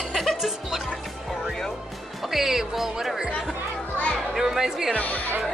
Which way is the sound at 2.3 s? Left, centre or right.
Centre.